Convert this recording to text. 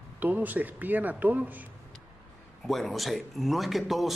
¿Todos espían a todos? Bueno, José, no es que todos